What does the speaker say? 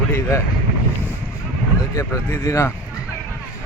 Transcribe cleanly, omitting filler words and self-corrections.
ಗುಡಿ ಇದೆ. ಅದಕ್ಕೆ ಪ್ರತಿದಿನ.